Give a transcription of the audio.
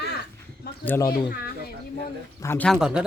เดี๋ยวรอดู ถามช่างก่อนก็ได้